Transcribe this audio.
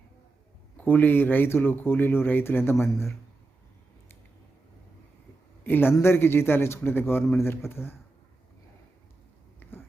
కూలీ రైతులు, కూలీలు రైతులు ఎంతమంది ఉన్నారు? వీళ్ళందరికీ జీతాలు ఇచ్చుకుంటే గవర్నమెంట్ సరిపోతుందా?